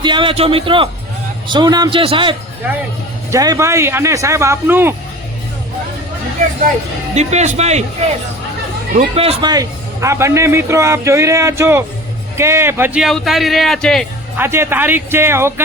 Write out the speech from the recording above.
આવે છો મિત્રો? શું નામ છે સાહેબ? જયભાઈ. અને સાહેબ આપનું? દીપેશભાઈ, રૂપેશભાઈ. આ બંને મિત્રો આપ જોઈ રહ્યા છો કે ભજીયા ઉતારી રહ્યા છે. આજે તારીખ છે.